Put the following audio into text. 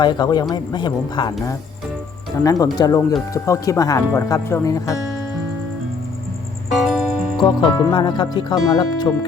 เขาก็ยังไม่ให้ผมผ่านนะ ดังนั้นผมจะลงเฉพาะคลิปอาหารก่อนครับช่วงนี้นะครับ ก็ขอบคุณมากนะครับที่เข้ามารับชม